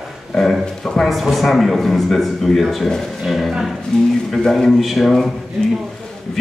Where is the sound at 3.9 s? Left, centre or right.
Centre.